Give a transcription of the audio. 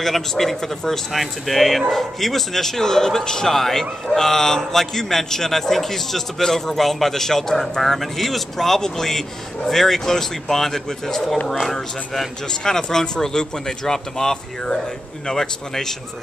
That I'm just meeting for the first time today, and he was initially a little bit shy. Like you mentioned, I think he's just a bit overwhelmed by the shelter environment. He was probably very closely bonded with his former owners and then just kind of thrown for a loop when they dropped him off here, and no explanation for